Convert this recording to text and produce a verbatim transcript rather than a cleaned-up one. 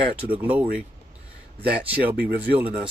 To the glory that shall be revealed in us.